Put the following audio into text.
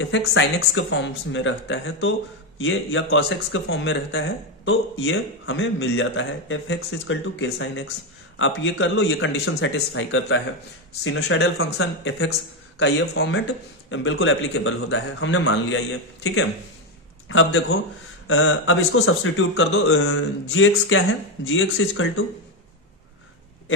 F x sine x के form में रहता है तो ये, या कॉस एक्स के फॉर्म में रहता है तो ये हमें मिल जाता है f x equal to k sine x। आप ये कर लो, ये कंडीशन सेटिस्फाई करता है। Sinusoidal function F x का ये फॉर्मेट बिल्कुल एप्लीकेबल होता है, हमने मान लिया ये, ठीक है। अब देखो, अब इसको सब्सटीट्यूट कर दो। जी एक्स क्या है, g x equal to